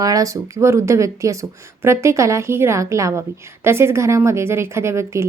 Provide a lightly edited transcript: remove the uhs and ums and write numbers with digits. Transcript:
बाळ असो किंवा वृद्ध व्यक्ती असो, प्रत्येकाला ही राख लावावी. तसेच घरामध्ये जर एखाद्या व्यक्तीला